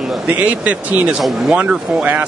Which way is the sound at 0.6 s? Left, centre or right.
Centre.